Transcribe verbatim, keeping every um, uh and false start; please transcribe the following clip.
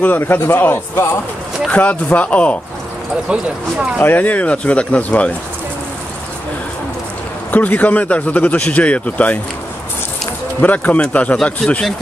H dwa O. H dwa O. A ja nie wiem, dlaczego tak nazwali. Krótki komentarz do tego, co się dzieje tutaj. Brak komentarza, tak? Czy coś?